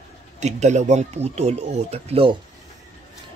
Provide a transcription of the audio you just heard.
Tigdalawang putol o tatlo.